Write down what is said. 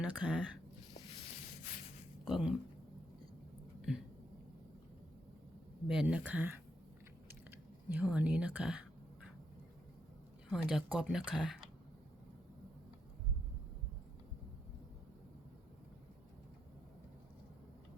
นะคะ กล้อง แบนนะคะ ยี่ห้อนี้นะคะ ยี่ห้อจากกอบนะคะ